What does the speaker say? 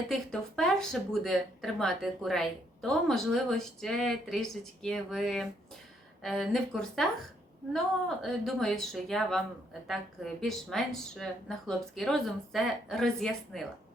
Для тих, хто вперше буде тримати курей, то, можливо, ще трішечки ви не в курсах, але думаю, що я вам так більш-менш на хлопський розум все роз'яснила.